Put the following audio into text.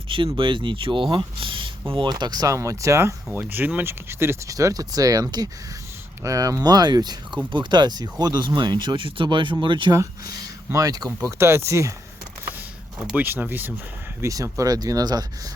Чин без нічого. Вот, так само ця, от, джинмочки 404 ЦНки. Мають комплектації ходозменшувачі, це бачимо рычаг. Мають комплектації обычно 8, 8 вперед, 2 назад.